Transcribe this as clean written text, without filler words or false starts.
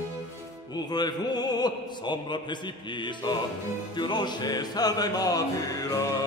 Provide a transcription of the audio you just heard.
Ouvrez-vous, sombre précipice, du rocher servez mature.